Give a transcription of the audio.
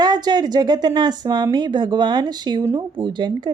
ચરાચર જગતના સ્વામી ભગવાન શિવનું પૂજન.